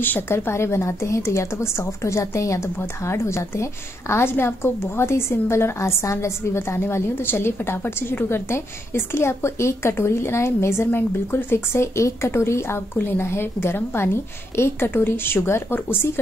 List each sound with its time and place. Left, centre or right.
0.0 s a woman's voice: left